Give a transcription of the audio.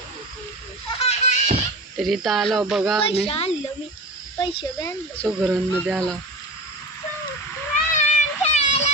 तर इथं आलो बघा आम्ही. पैसे आणलं मी, पैसे बी आणलं. सुगरणमध्ये आलो.